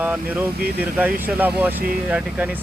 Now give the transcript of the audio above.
निरोगी दीर्घायुष्य लाभो अशी या ठिकाणी.